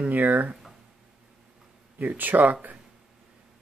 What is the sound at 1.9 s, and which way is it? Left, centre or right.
Speech, right.